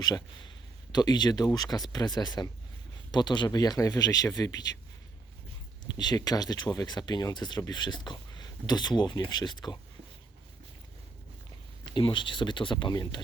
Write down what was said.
To idzie do łóżka z prezesem. Po to, żeby jak najwyżej się wybić. Dzisiaj każdy człowiek za pieniądze zrobi wszystko. Dosłownie wszystko. I możecie sobie to zapamiętać.